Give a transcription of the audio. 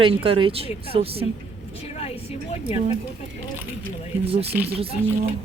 Старенька річ зовсім. Вчера и сегодня так вот и делается. Не зовсім зрозуміло.